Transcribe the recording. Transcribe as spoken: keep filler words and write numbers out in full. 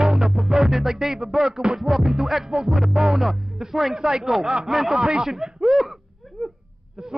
Owner, perverted like David Berkowitz, walking through expos with a boner. The slang psycho, mental patient. The